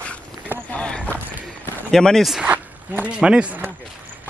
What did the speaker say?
Ya, manis. Manis.